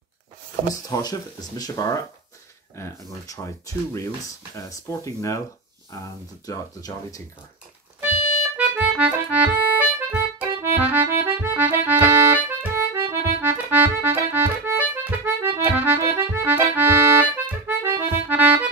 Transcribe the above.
Conas atá sibh? Is mise Barra. I'm going to try two reels, Sporting Nell and the Jolly Tinker.